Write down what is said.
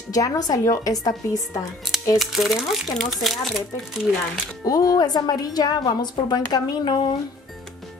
Ya nos salió esta pista. Esperemos que no sea repetida. Es amarilla. Vamos por buen camino.